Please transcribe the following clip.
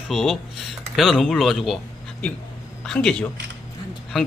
배가 너무 불러가지고 한 개죠. 한.